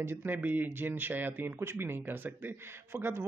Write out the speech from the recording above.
जितने भी जिन शयातीन कुछ भी नहीं कर सकते, फ़कत।